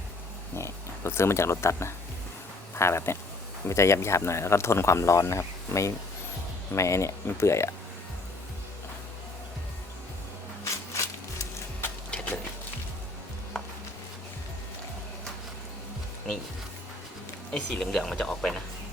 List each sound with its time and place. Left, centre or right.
0.5 s speech: left
10.6 s shuffling cards: left
12.1 s a sound: centre
17.5 s speech: centre